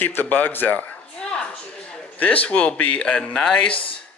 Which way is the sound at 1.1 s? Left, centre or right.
Left.